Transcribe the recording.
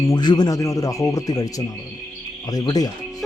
മുഴുവൻ അതിനകത്തൊരു അഹോവൃത്തി കഴിച്ചെന്നാണ് പറയുന്നത്. അതെവിടെയാണ്?